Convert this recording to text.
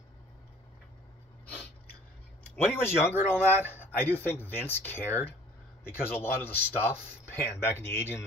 When he was younger and all that, I do think Vince cared because a lot of the stuff, man, back in the 80s and